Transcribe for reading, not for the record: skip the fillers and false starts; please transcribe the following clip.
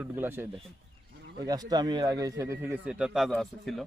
গুলো সেই দেখেন, এই গাছটা আমি এর আগে এসে দেখে গেছি, এটা তাজা আছে ছিল।